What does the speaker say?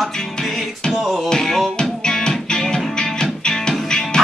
To explode. Yeah.